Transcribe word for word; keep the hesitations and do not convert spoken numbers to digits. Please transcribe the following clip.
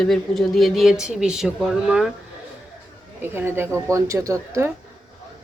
দেবের পুজো দিয়ে দিয়েছি, বিশ্বকর্মা। এখানে দেখো পঞ্চতত্ত্ব।